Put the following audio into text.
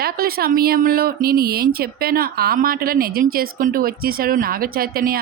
విడాకుల సమయంలో నేను ఏం చెప్పానో ఆ మాటలు నిజం చేసుకుంటూ వచ్చేసాడు నాగ చైతన్య.